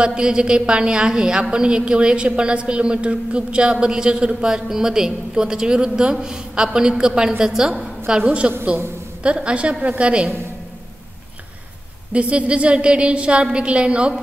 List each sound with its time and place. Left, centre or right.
0.0 s a woman's voice: centre
8.3 s a woman's voice: right
12.1 s a woman's voice: right